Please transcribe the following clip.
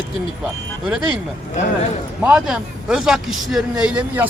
Etkinlik var. Öyle değil mi? Evet. Madem Özak işçilerin eylemi yasak.